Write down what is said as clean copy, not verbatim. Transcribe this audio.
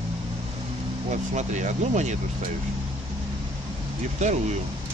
Вот смотри, одну монету ставишь и вторую.